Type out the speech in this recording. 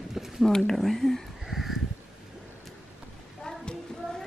Molt bé.